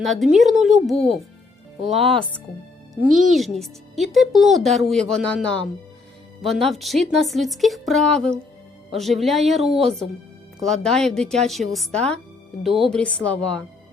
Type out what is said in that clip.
Надмірну любов, ласку, ніжність і тепло дарує вона нам. Вона вчить нас людських правил, оживляє розум, вкладає в дитячі вуста добрі слова.